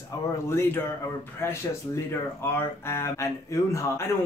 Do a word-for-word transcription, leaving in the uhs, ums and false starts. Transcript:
Our leader, our precious leader R M and Eunha. I don't